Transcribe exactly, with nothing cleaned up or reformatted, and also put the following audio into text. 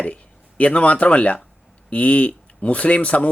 എന്ന് മാത്രമല്ല, ഈ മുസ്ലിം സമൂഹ.